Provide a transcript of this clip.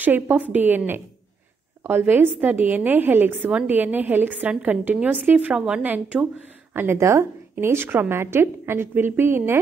Shape of DNA. Always the DNA helix, one DNA helix run continuously from one end to another in each chromatid, and it will be in a